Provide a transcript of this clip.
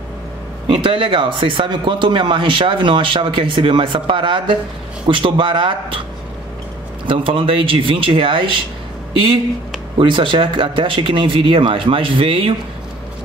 Então é legal, vocês sabem o quanto eu me amarro em chave, não achava que ia receber mais essa parada. Custou barato. Estamos falando aí de R$ 20 e por isso até achei que nem viria mais, mas veio.